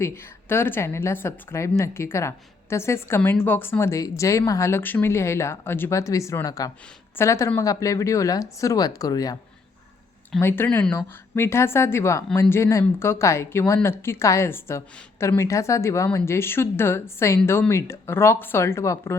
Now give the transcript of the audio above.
तर चॅनेलला सबस्क्राईब नक्की करा. तसेच कमेंट बॉक्समध्ये जय महालक्ष्मी लिहायला अजिबात विसरू नका. चला तर मग आपल्या व्हिडिओला सुरुवात करूया. मैत्रिणींनो, मिठाचा दिवा म्हणजे नेमकं काय किंवा नक्की काय असतं? तर मिठाचा दिवा म्हणजे शुद्ध सैंधव मीठ, रॉक सॉल्ट वापरून.